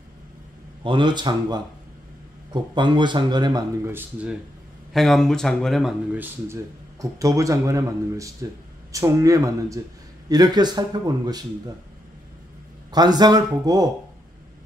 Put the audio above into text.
어느 장관, 국방부 장관에 맞는 것인지, 행안부 장관에 맞는 것인지, 국토부 장관에 맞는 것인지, 총리에 맞는지 이렇게 살펴보는 것입니다. 관상을 보고.